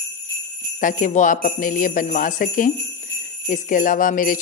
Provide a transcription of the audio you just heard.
ताकि वो आप अपने लिए बनवा सकें। इसके अलावा मेरे